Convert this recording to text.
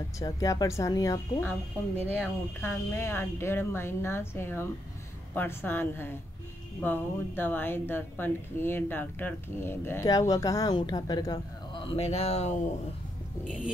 अच्छा, क्या परेशानी है आपको? आपको मेरे अंगूठा में आज 1.5 महीना से हम परेशान हैं। बहुत दवाई दर्पण किए, डॉक्टर किए गए। क्या हुआ, कहाँ अंगूठा पर का? मेरा।